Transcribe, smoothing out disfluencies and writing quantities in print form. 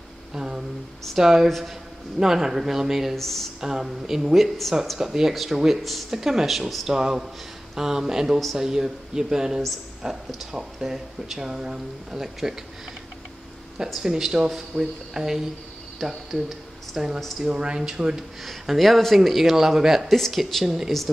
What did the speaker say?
stove, 900 millimeters in width, so it's got the extra width, the commercial style, and also your burners at the top there, which are electric. That's finished off with a ducted stainless steel range hood. And the other thing that you're going to love about this kitchen is the